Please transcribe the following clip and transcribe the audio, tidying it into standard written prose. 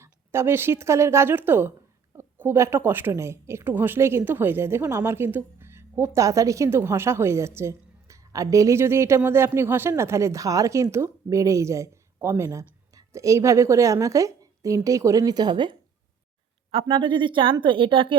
তবে শীতকালের গাজর তো খুব একটা কষ্ট নেই, একটু ঘষলেই কিন্তু হয়ে যায়। দেখুন আমার কিন্তু খুব তাড়াতাড়ি কিন্তু ঘষা হয়ে যাচ্ছে। আর ডেলি যদি এটার মধ্যে আপনি ঘষেন না, তাহলে ধার কিন্তু বেড়েই যায়, কমে না। তো এইভাবে করে আমাকে তিনটেই করে নিতে হবে। আপনারা যদি চান তো এটাকে।